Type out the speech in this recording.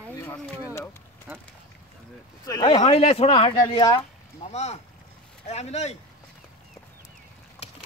এই হাঁড়িলে ছোড়া হাঁটালিয়া। মামা, এই আমি নাই।